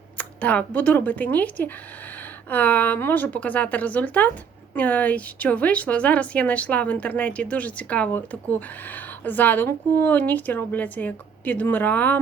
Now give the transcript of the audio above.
Так, буду робити нігті. Можу показати результат, що вийшло. Зараз я знайшла в інтернеті дуже цікаву таку задумку. Нігті робляться як під мрамор.